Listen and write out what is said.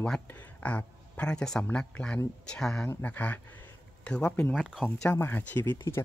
วัด พระราชสำนักล้านช้างนะคะ ถือว่าเป็นวัดของเจ้ามหาชีวิตที่จะ